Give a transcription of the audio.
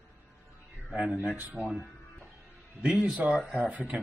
And the next one. These are African